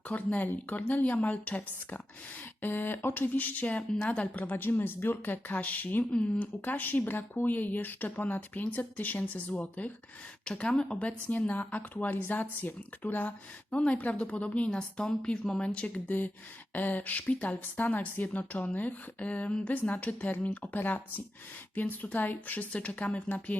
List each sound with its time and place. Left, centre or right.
0.1 s a woman's voice: left